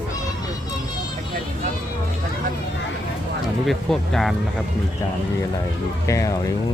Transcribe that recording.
อันนี้เป็นพวกจานนะครับ มีจานมีอะไร มีแก้วนิ้ว